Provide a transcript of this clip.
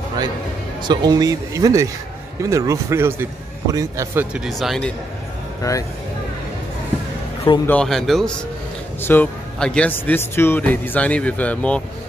Right? So only even the roof rails, they put in effort to design it, right? Chrome door handles. So I guess this too, they design it with a more